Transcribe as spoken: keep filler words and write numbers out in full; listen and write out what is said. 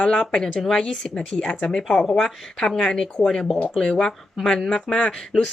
เล่าๆไปเนี่ยจนว่า ยี่สิบ นาทีอาจจะไม่พอเพราะว่าทำงานในครัวเนี่ยบอกเลยว่ามันมากๆรู้